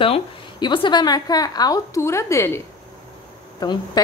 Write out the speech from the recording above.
E você vai marcar a altura dele. Então,